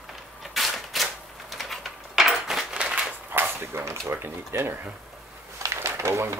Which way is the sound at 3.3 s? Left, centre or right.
Right.